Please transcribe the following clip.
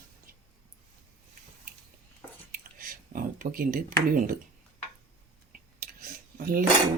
ഉപ്പൊക്കെ ഉണ്ട്, പുളിയുണ്ട്. നല്ല.